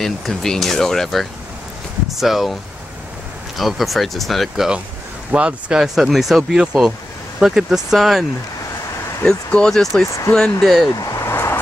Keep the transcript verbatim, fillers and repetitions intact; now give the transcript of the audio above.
Inconvenient or whatever. So I would prefer just not to go. Wow, the sky is suddenly so beautiful. Look at the sun. It's gorgeously splendid.